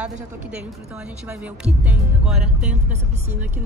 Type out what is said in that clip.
Eu já tô aqui dentro, então a gente vai ver o que tem agora dentro dessa piscina que